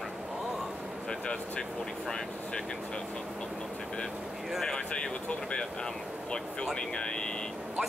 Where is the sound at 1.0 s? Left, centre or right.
Left.